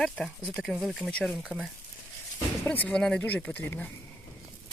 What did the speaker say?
З такими великими чарунками. В принципі, вона не дуже й потрібна.